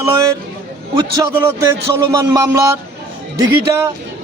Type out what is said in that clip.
উচ্চ আদালতে চলমান মামলার দিঘিটা।